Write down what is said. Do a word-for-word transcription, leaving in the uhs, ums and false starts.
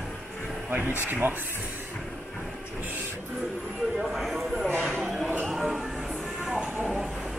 はい、敷きます。よし。